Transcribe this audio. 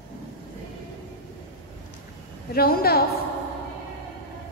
Round off.